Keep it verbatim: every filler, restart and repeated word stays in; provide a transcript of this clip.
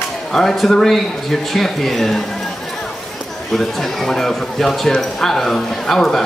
All right, to the rings, your champion with a ten point oh from Delchev, Adam Auerbach.